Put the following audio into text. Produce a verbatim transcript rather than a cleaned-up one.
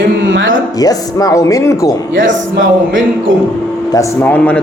মিম্মান ইয়াসমাউ মিনকুম। ইয়াসমাউ মিনকুম। তাসমাউন মানে।